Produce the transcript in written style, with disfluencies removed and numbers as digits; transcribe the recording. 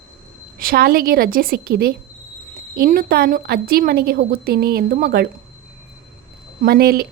ಶಾಲೆಗೆ ರಜೆ ಸಿಕ್ಕಿದೆ, ಇನ್ನು ತಾನು ಅಜ್ಜಿ ಮನೆಗೆ ಹೋಗುತ್ತೇನೆ ಎಂದು ಮಗಳು. ಮನೆಯಲ್ಲಿ.